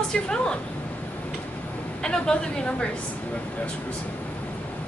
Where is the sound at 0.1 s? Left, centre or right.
Centre.